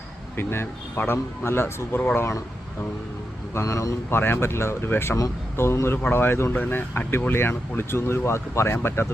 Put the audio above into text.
പിന്നെ പടം നല്ല സൂപ്പർ പടമാണ്. നമുക്ക് അങ്ങനെ ഒന്നും പറയാൻ പറ്റില്ല. ഒരു വിഷമം തോന്നുന്നൊരു പടമായതുകൊണ്ട് തന്നെ അടിപൊളിയാണ്, പൊളിച്ചു എന്നൊരു വാക്ക് പറയാൻ പറ്റാത്ത.